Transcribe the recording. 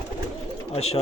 Aşağı.